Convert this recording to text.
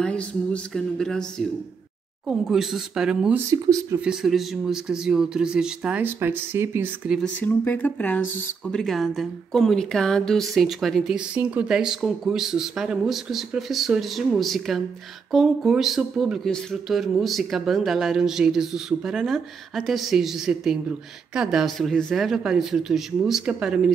Mais música no Brasil. Concursos para músicos, professores de músicas e outros editais. Participe, inscreva-se, não perca prazos. Obrigada. Comunicado 145, 10 concursos para músicos e professores de música. Concurso Público Instrutor Música Banda Laranjeiras do Sul Paraná, até 6 de setembro. Cadastro reserva para instrutor de música para